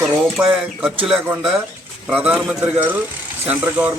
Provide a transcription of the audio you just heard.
రూపాయి ఖర్చు లేకుండా ప్రధానమంత్రి గారు సెంట్రల్ గవర్నమెంట్.